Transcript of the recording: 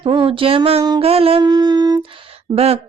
పూజ్యమంగళం.